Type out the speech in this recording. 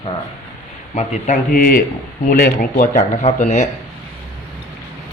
มาติดตั้งที่มูเล่ของตัวจักรนะครับตัวนี้